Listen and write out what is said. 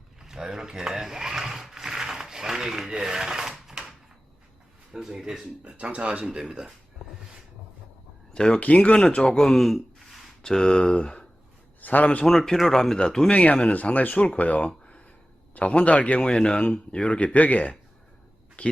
자, 이렇게 장력이 이제 형성이 됐습니다. 장착하시면 됩니다. 자, 요 긴 거는 조금 사람의 손을 필요로 합니다. 두 명이 하면은 상당히 수월커요. 자, 혼자 할 경우에는 이렇게 벽에.